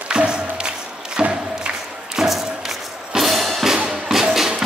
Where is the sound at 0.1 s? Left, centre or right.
Right.